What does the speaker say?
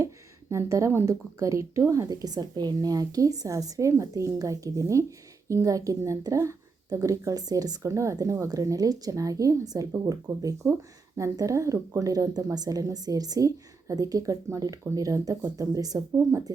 ನಂತರ ಒಂದು ಕುಕ್ಕರ್ ಇಟ್ಟು ಅದಕ್ಕೆ ಸ್ವಲ್ಪ ಎಣ್ಣೆ ಹಾಕಿ ಸಾಸಿವೆ ಮತ್ತು ಹಿಂಗೆ ಹಾಕಿದ್ದೀನಿ. ಹಿಂಗೆ ಹಾಕಿದ ನಂತರ ತೊಗರಿಕಾಳು ಸೇರಿಸ್ಕೊಂಡು ಅದನ್ನು ಒಗ್ಗರಣೆಯಲ್ಲಿ ಚೆನ್ನಾಗಿ ಒಂದು ಸ್ವಲ್ಪ ಹುರ್ಕೋಬೇಕು. ನಂತರ ರುಬ್ಕೊಂಡಿರೋಂಥ ಮಸಾಲೆನೂ ಸೇರಿಸಿ ಅದಕ್ಕೆ ಕಟ್ ಮಾಡಿ ಇಟ್ಕೊಂಡಿರೋಂಥ ಕೊತ್ತಂಬರಿ ಸೊಪ್ಪು ಮತ್ತು.